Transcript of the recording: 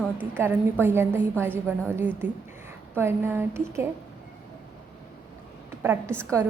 नव्हती, कारण मी पहिल्यांदा ही भाजी बनवली होती. पण ठीक आहे, प्रॅक्टिस करू.